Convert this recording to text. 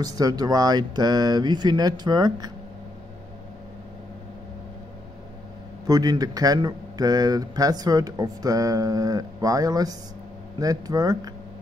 Use the right Wi-Fi network. Put in the password of the wireless network.